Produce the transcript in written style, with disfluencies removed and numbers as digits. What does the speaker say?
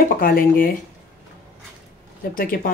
पका लेंगे जब तक ये पानी।